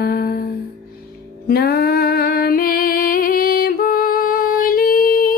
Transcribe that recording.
ना मैं बोली।